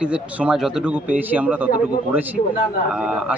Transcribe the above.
সময় যতটুকু পেয়েছি আমরা ততটুকু করেছি।